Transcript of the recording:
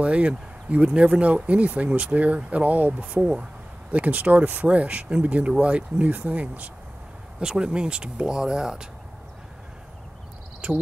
And you would never know anything was there at all before. They can start afresh and begin to write new things. That's what it means to blot out. To